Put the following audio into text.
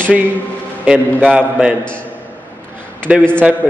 History and government. Today we start by